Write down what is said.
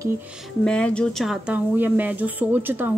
कि मैं जो चाहता हूँ या मैं जो सोचता हूँ।